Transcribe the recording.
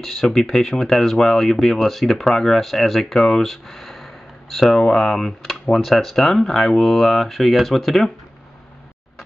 So be patient with that as well. You'll be able to see the progress as it goes. So once that's done, I will show you guys what to do.